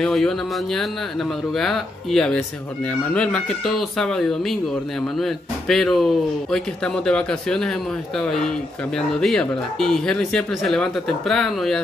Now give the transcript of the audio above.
Horneo yo en la mañana, en la madrugada, y a veces hornea Manuel. Más que todo sábado y domingo hornea Manuel. Pero hoy que estamos de vacaciones hemos estado ahí cambiando días, ¿verdad? Y Henry siempre se levanta temprano, ya.